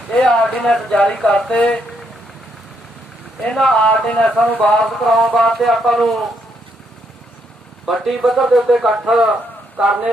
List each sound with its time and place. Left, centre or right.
0.1 s a sound: centre
0.6 s speech: centre
1.2 s speech: left
3.7 s speech: left
4.1 s speech: centre
4.8 s speech: centre
7.8 s speech: centre